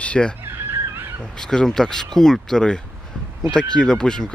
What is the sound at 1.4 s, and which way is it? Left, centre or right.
Speech, centre.